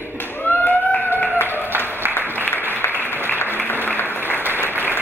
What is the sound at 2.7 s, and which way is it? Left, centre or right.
Applause, left.